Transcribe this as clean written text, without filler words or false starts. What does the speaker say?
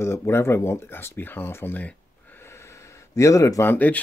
Whatever I want, it has to be half on there. The other advantage,